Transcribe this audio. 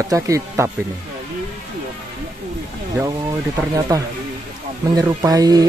Baca kitab ini. Ya Allah, ini ternyata menyerupai.